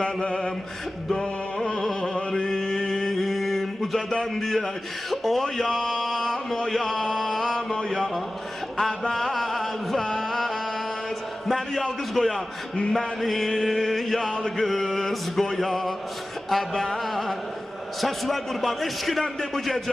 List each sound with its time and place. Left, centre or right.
0.0 s mantra: left
2.0 s a sound: centre
4.1 s a man's voice: centre
5.9 s chant: centre
7.9 s a man's voice: centre
9.1 s music: centre
11.4 s a sound: centre
12.1 s a man's voice: centre